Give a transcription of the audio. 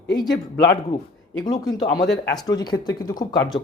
এই যে blood group, এগুলো কিন্তু আমাদের অ্যাস্ট্রোলজি ক্ষেত্রে কিন্তু খুব কার্যকর।